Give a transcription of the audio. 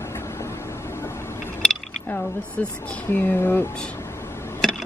Oh, this is cute.